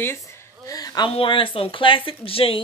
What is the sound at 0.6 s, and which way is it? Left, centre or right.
Speech, left.